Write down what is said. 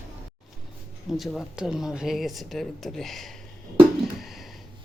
যে ভাতটা হয়ে গেছে এটার ভিতরে।